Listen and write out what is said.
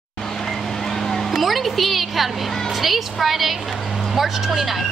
Good morning, Athenian Academy. Today is Friday, March 29th.